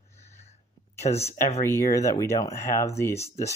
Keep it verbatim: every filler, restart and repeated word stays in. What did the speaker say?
'Cause every year that we don't have these this